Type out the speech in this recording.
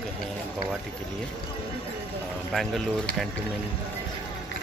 हैं गुवाहाटी के लिए, बेंगलुरु कैंटोनमेंट।